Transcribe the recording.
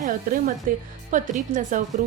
Отримати потрібне заокруглене.